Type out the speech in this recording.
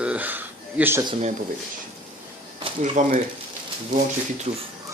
Jeszcze co miałem powiedzieć. Używamy wyłącznie filtrów.